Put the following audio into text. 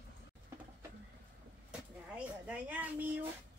Đấy, ở đây nhá, Miu.